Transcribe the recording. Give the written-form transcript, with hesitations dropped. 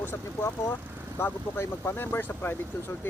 Usap niyo po ako bago po kayo magpa-member sa private consultation.